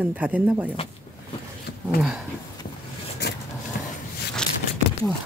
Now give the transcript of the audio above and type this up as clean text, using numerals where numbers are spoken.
다 됐나 봐요.